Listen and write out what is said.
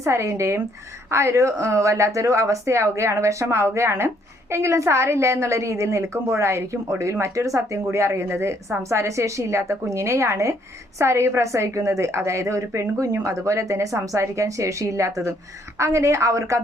സരയുന്റെയും ആ ഒരു വല്ലാത്തൊരു അവസ്ഥയാവുകയാണ്, വിഷമാവുകയാണ്. എങ്കിലും സാരില്ല എന്നുള്ള രീതിയിൽ നിൽക്കുമ്പോഴായിരിക്കും ഒടുവിൽ മറ്റൊരു സത്യം കൂടി അറിയുന്നത്. സംസാരശേഷിയില്ലാത്ത കുഞ്ഞിനെയാണ് സരയു പ്രസവിക്കുന്നത്. അതായത് ഒരു പെൺകുഞ്ഞും അതുപോലെ തന്നെ സംസാരിക്കാൻ ശേഷിയില്ലാത്തതും. അങ്ങനെ അവർക്ക്